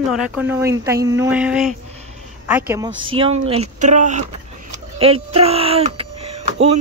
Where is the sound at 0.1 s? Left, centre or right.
Centre.